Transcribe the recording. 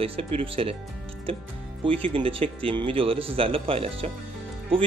Ise Brüksel'e gittim. Bu iki günde çektiğim videoları sizlerle paylaşacağım. Bu